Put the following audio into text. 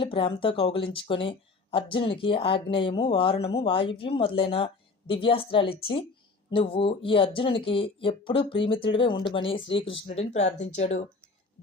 ప్రేమతో కౌగిలించుకొని అర్జునునికి ఆగ్నేయము, వారుణము, వాయువ్యం మొదలైన దివ్యాస్త్రాలిచ్చి నువ్వు ఈ అర్జునునికి ఎప్పుడూ ప్రియమిత్రుడివే ఉండమని శ్రీకృష్ణుడిని ప్రార్థించాడు.